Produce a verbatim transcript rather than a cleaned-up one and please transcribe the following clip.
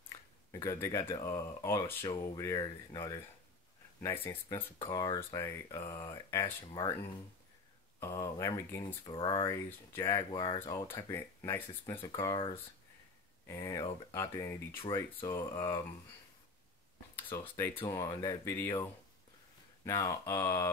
Because they got the uh, auto show over there, you know, the nice and expensive cars like uh, Aston Martin, uh, Lamborghinis, Ferraris, Jaguars, all type of nice expensive cars, and out there in Detroit. So um, so stay tuned on that video. Now, uh.